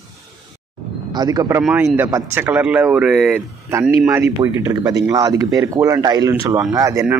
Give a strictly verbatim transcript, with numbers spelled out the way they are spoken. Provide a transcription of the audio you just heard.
அதுக்கப்புறமா இந்த பச்சை கலரில் ஒரு தண்ணி மாதிரி போய்கிட்டு இருக்குது பார்த்தீங்களா, அதுக்கு பேர் கூலண்ட் ஆயில்னு சொல்லுவாங்க. அது என்ன.